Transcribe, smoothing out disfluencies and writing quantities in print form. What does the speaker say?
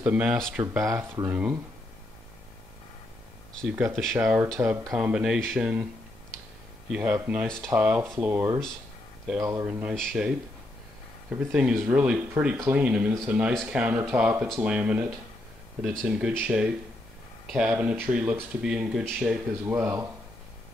The master bathroom. So you've got the shower tub combination. You have nice tile floors. They all are in nice shape. Everything is really pretty clean. I mean, it's a nice countertop. It's laminate, but it's in good shape. Cabinetry looks to be in good shape as well.